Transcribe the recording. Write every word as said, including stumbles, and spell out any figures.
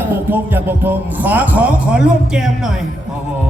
โบกธงอยากโบกธง ขอขอขอร่วมแจมหน่อย โอ้โห